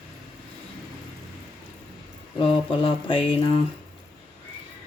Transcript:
లోపల పైన.